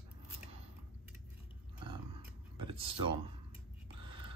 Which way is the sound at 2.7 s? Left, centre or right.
Centre.